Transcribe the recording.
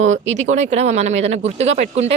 ఇది కూడా ఇక్కడ మనం ఏదైనా గుర్తుగా పెట్టుకుంటే.